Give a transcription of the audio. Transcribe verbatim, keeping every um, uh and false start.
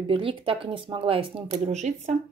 Фаберлик, так и не смогла я с ним подружиться.